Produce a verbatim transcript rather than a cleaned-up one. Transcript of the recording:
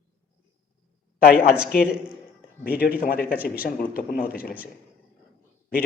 তাই আজকের ভিডিওটি তোমাদের কাছে ভীষণ গুরুত্বপূর্ণ হতে চলেছে।